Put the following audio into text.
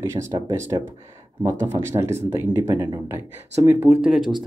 Step by step మొత్తం functionalities అంతా independent ఉంటాయి. సో మీరు పూర్తిగా చూస్తే.